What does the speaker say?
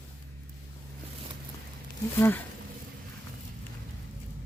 นี่ค่ะ